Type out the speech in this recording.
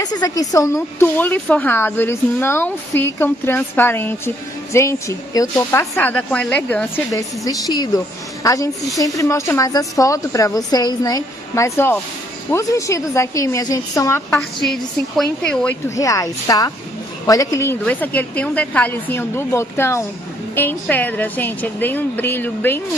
Esses aqui são no tule forrado, eles não ficam transparentes. Gente, eu tô passada com a elegância desses vestidos. A gente sempre mostra mais as fotos pra vocês, né? Mas, ó, os vestidos aqui, minha gente, são a partir de R$ 58, tá? Olha que lindo. Esse aqui, ele tem um detalhezinho do botão em pedra, gente. Ele tem um brilho bem